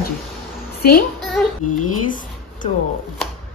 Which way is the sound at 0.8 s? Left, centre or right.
Left.